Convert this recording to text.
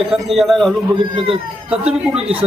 एखादं येडा घालून बघितलं तर तसं बी कुठे दिसत.